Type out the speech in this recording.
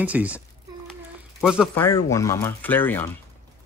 What's the fire one, Mama? Flareon.